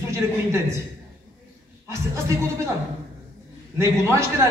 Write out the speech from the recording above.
Distrugere cu intenție. Asta e codul penal. Necunoașterea.